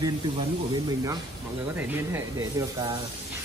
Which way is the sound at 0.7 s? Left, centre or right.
Centre.